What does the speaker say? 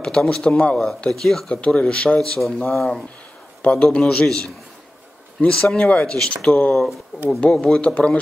Потому что мало таких, которые решаются на подобную жизнь. Не сомневайтесь, что Бог будет